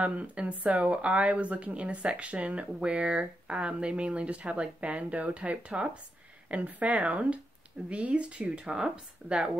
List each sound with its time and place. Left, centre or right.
0.0 s speech: right